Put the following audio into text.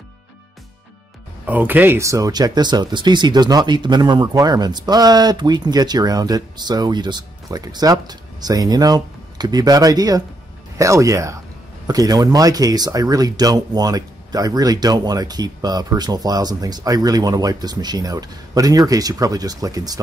Okay, so check this out. This PC does not meet the minimum requirements, but we can get you around it. So you just click accept, saying, you know, could be a bad idea. Hell yeah. Okay, now in my case, I really don't want to keep personal files and things. I really want to wipe this machine out. But in your case, you probably just click install.